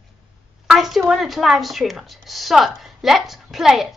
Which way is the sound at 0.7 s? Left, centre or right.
Centre.